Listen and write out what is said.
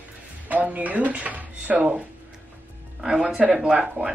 or nude, so I wanted a black one.